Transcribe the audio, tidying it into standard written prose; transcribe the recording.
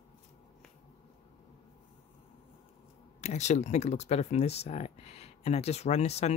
Actually, I think it looks better from this side. And I just run this